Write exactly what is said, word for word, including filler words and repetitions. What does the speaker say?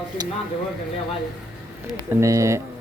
จุ่มน้ำจะเพิ่มจังแล้วไว้ อันนี้